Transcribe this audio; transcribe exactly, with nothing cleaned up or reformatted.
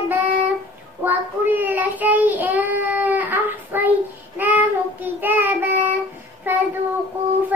وكل شيء أحصيناه كتابا فذوقوا.